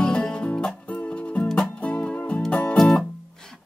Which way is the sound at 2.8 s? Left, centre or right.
Centre.